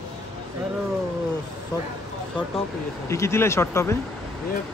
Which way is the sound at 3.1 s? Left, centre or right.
Centre.